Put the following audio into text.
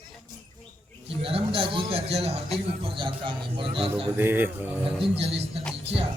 कि नर्मदा जी का जल हर दिन ऊपर जाता है, बढ़ जाता है, हर दिन जल स्तर नीचे आता।